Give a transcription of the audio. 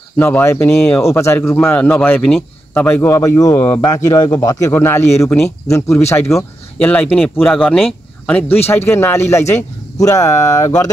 नभए पनि, औपचारिक रूपमा नभए पनि तपाईँको अब यो बाँकी रहेको भत्केको नालीहरू पनि जुन पूर्वी साइडको यसलाई पनि पुरा गर्ने अनि दुई साइडकै नालीलाई चाहिँ पुरा गर्दै।